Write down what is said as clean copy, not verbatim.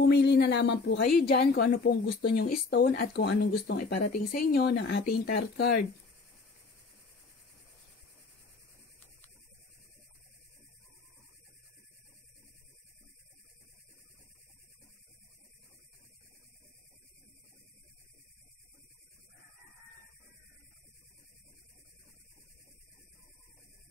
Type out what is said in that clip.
Pumili na lamang po kayo dyan kung ano pong gusto nyong stone at kung anong gustong iparating sa inyo ng ating tarot card.